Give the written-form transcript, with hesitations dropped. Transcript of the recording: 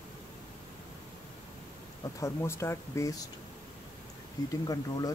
A thermostat based heating controller.